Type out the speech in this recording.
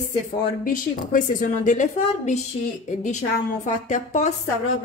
Queste forbici, queste sono delle forbici, diciamo, fatte apposta proprio.